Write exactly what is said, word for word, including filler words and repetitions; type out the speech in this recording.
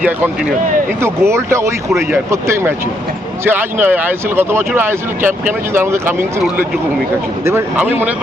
যায় কন্টিনিউ, কিন্তু গোলটা ওই করে যায় প্রত্যেক ম্যাচে। সে আজ নয়, আইএসএল গত বছর আইএসএল চ্যাম্পিয়ন হয়েছে, তার মধ্যে কামিংসের উল্লেখযোগ্য ভূমিকা ছিল। আমি মনে করি।